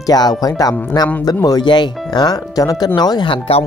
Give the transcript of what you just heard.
Chờ khoảng tầm 5 đến 10 giây đó, cho nó kết nối thành công.